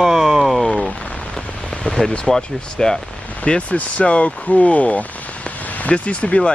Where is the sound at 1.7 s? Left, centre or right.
Left.